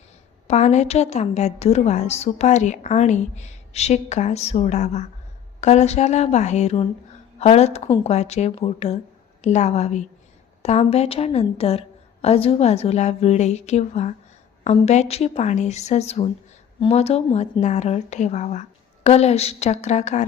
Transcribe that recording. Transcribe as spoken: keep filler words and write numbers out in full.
पाण्याच्या तांब्यात दुर्वा, सुपारी आणि शिक्का सोडावा. कलशाला बाहेरून हळद कुंकवाचे बोटं लावावी. तांब्याच्या नंतर आजूबाजूला विडे किंवा आंब्याची पाने सजवून मधोमध नारळ ठेवावा. कलश चक्राकार.